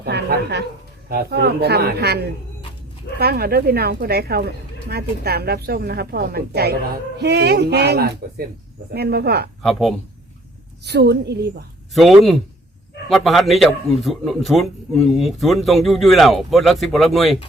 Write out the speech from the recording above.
พันนะคะ ถ้า พ่อ ศูนย์บ่มา คำพันธ์ฟังเอาด้วยพี่น้องผู้ใดเข้ามาติดตามรับชมนะคะพ่อมันใจแห้ง ศูนย์มา แห้ง ล้านเปอร์เซ็นต์ แม่นบ่พ่อ ครับผม ศูนย์อีหลีบ่ ศูนย์วัดประหัตหนีจากศูนย์ศูนย์ตรงยุ่ยๆแล้วบ่รักสิบบ่รักหน่วย